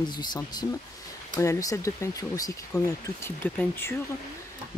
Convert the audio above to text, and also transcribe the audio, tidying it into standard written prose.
18 centimes. On a le set de peinture aussi qui convient à tout type de peinture.